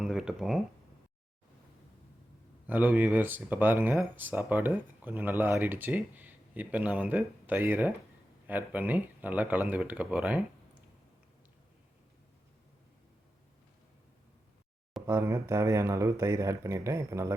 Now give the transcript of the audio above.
வந்து விட்டுப்போம். Hello viewers, இப்போ பாருங்கள், சாப்பாடு கொஞ்சம் நல்லா ஆறிடுச்சு. இப்போ நான் வந்து தயிரை ஆட் பண்ணி நல்லா கலந்து விட்டுக்க போகிறேன். பாருங்கள், தேவையான அளவு தயிர் ஆட் பண்ணிட்டேன். இப்போ நல்லா